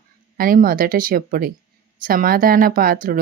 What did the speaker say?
అని మొదట చెప్పుడి. సమాధాన పాత్రుడు.